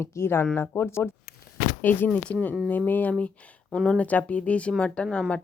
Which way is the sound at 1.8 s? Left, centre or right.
Left.